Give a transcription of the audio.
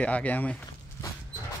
आ गया मैं।